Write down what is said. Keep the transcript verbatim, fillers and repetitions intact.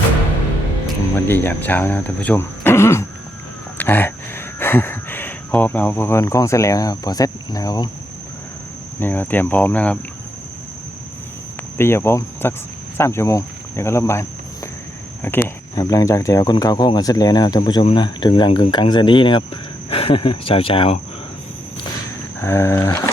ผมวันดียามเช้านะครับท่านผู้ชม อ่า พอเอาคนกล้องเสร็จแล้วนะครับพอเสร็จนะครับผม นี่ก็เตรียมพร้อมนะครับ ตีครับผมสักสามชั่วโมงเดี๋ยวก็เริ่มบาน โอเคครับหลังจากที่เอาคนข้าวโค้งกันเสร็จแล้วนะครับท่านผู้ชมนะถึงรังกึ่งกลางสดีนะครับ เช้าเช้า เอ่อ